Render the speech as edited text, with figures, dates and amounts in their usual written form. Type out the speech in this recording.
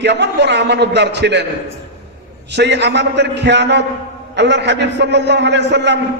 কেমন বড় আমানতদার ছিলেন, সেই আমানতের খেয়ানত আল্লাহর হাবিব সাল্লাল্লাহু আলাইহি সাল্লাম।